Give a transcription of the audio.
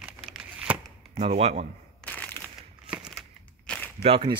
Another white one. Balcony.